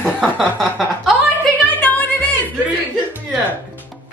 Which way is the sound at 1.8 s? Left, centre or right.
Centre.